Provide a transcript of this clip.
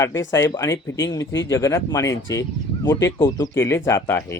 साहेब आणि फिटिंग मिस्त्री जगन्नाथ माने यांचे मोठे कौतुक केले जात आहे.